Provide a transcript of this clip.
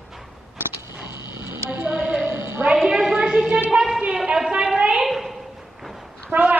Right here is where she should catch you. Outside rein. Pro.